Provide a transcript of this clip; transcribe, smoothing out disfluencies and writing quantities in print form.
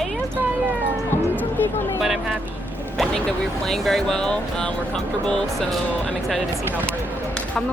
I am tired. 엄청 피곤해요. But I'm happy. I think that we're playing very well. We're comfortable, so I'm excited to see how far we can go.